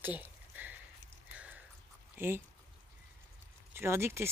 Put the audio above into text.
Et tu leur dis que t'es